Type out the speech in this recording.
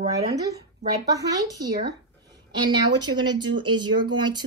Right under, right behind here. And now what you're gonna do is you're going to